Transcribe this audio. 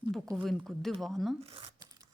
Боковинку дивану.